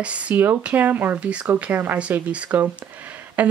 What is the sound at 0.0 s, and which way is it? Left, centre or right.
Speech, right.